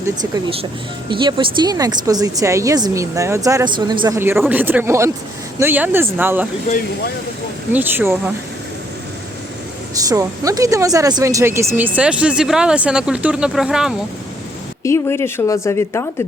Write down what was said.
Цікавіше. Є постійна експозиція, є змінна. І от зараз вони взагалі роблять ремонт. Ну, я не знала. Нічого. Що? Ну, підемо зараз в інше якесь місце. Я ж зібралася на культурну програму. І вирішила завітати.